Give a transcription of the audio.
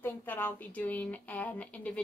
Think that I'll be doing an individual.